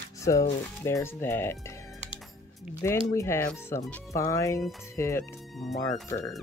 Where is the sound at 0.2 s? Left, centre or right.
Centre.